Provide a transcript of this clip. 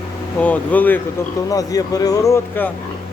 От, велику. Тобто у нас є перегородка.